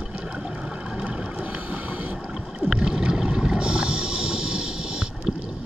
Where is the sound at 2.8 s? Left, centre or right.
Centre.